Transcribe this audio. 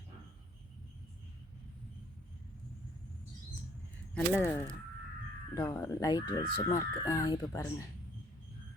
நல்ல லைட் வெளிச்சமாக இருக்குது. இப்போ பாருங்கள்.